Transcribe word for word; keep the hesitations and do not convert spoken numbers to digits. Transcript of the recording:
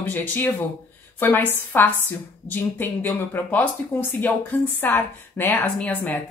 Objetivo, foi mais fácil de entender o meu propósito e conseguir alcançar, né, as minhas metas.